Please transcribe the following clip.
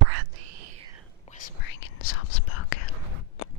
Breathy, whispering and soft spoken.